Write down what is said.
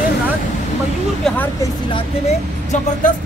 रात मयूर विहार के इस इलाके में जबरदस्त।